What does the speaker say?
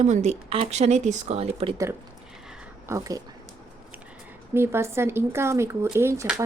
ఉంది, యాక్షనే తీసుకోవాలి ఇప్పుడు ఇద్దరు. ఓకే, మీ పర్సన్ ఇంకా మీకు ఏం చెప్పాలి?